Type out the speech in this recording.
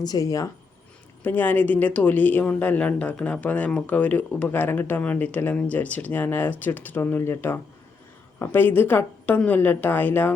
ചെയ്യാം. അപ്പം ഞാനിതിന്റെ തൊലി കൊണ്ടല്ല ഉണ്ടാക്കണത്. അപ്പോൾ നമുക്ക് ഒരു ഉപകാരം കിട്ടാൻ വേണ്ടിയിട്ടല്ലെന്ന് വിചാരിച്ചിട്ട് ഞാൻ അരച്ചെടുത്തിട്ടൊന്നുമില്ല കേട്ടോ. അപ്പോൾ ഇത് കട്ടൊന്നുമല്ല കേട്ടോ, അയില.